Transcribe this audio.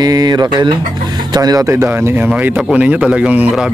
Raquel tsaka ni Tatay Danny. Ayan, makita po ninyo talagang grabe.